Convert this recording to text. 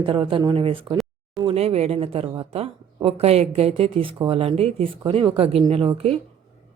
తర్వాత నూనె వేసుకొని, నూనె వేడైన తర్వాత ఒక ఎగ్ అయితే తీసుకోవాలండి. తీసుకొని ఒక గిన్నెలోకి.